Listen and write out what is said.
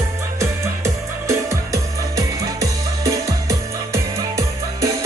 (no speech)